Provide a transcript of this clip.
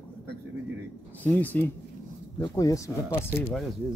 Até que você vê direito. Sim, sim. Eu conheço, já passei várias vezes.